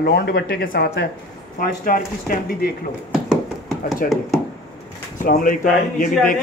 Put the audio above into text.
Lawn दुपट्टे के साथ है, 5 स्टार की स्टैम्प भी देख लो। अच्छा जी, अस्सलाम वालेकुम। ये भी देख।